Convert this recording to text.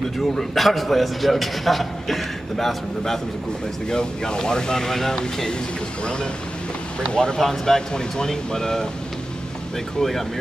The jewel room. I just play as a joke. The bathroom. The bathroom's a cool place to go. We got a water fountain right now. We can't use it because Corona. Bring water fountains back 2020, but they cool. They got mirrors.